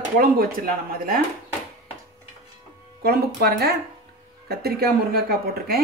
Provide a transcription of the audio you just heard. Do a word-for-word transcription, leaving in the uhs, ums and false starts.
குழம்பு வச்சிடலாம் நம்ம. அதில் குழம்புக்கு பாருங்கள், கத்திரிக்காய் முருங்கைக்காய் போட்டிருக்கேன்.